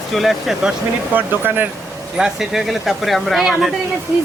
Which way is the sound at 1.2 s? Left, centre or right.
Right.